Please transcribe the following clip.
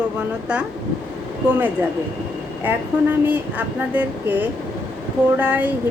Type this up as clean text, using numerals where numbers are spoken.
প্রবণতা কমে যাবে। এখন আমি আপনাদেরকে ফোড়ায়।